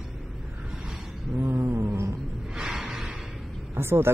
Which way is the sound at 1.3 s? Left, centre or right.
Right.